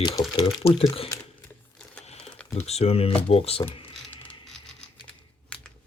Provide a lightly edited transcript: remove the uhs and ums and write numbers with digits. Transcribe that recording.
Їхав ТВ-пультик до Xiaomi Mi Box.